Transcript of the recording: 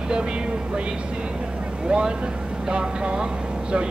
WRacing1.com. So